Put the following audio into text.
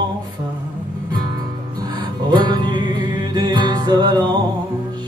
Enfin, revenu des avalanches.